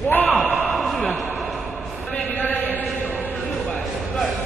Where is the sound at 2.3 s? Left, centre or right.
Left.